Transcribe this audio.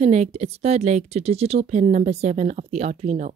Connect its third leg to digital pin number 7 of the Arduino.